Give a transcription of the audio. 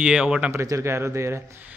ये over temperature का error दे रहा है।